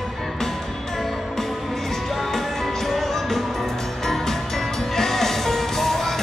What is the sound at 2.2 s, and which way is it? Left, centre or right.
Music, centre.